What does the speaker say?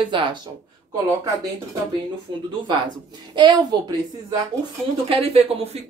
Acham? Coloca dentro também no fundo do vaso. Eu vou precisar... O fundo, querem ver como ficou?